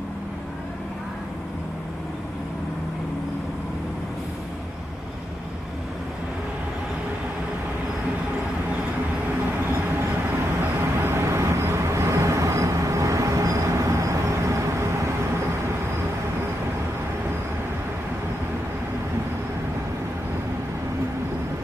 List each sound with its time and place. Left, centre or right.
11.0 s vehicle: right